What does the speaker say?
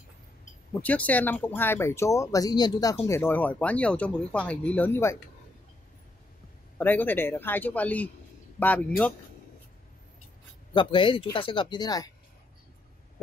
Một chiếc xe 5+2 7 chỗ và dĩ nhiên chúng ta không thể đòi hỏi quá nhiều cho một cái khoang hành lý lớn như vậy. Ở đây có thể để được hai chiếc vali, 3 bình nước. Gập ghế thì chúng ta sẽ gập như thế này.